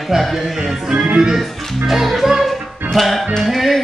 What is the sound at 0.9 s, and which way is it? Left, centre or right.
Speech, right.